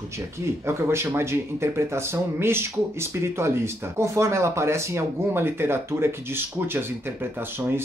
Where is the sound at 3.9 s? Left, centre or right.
Right.